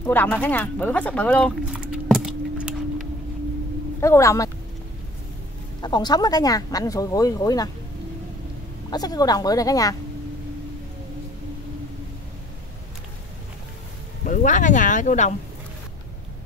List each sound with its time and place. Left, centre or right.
0.0 s speech: centre
4.0 s speech: centre
5.8 s speech: centre
8.9 s speech: centre
14.2 s speech: left